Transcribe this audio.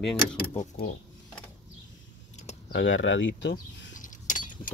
Bien, es un poco agarradito.